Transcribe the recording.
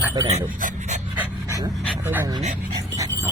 ไปไหนลูก ฮะไปไหน?